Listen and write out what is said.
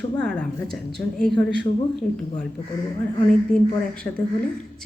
শোবো, আর আমরা চারজন এই ঘরে শোবো, একটু গল্প করবো। আর অনেক দিন পর একসাথে হলে।